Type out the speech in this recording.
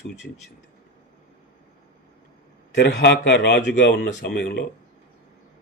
సూచించింది. తిర్హాకా రాజుగా ఉన్న సమయంలో.